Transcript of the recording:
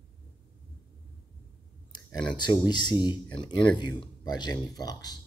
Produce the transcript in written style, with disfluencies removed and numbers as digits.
And until we see an interview by Jamie Foxx,